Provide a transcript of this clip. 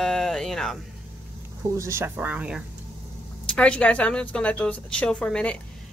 You know, who's the chef around here? All right, you guys, so I'm just gonna let those chill for a minute.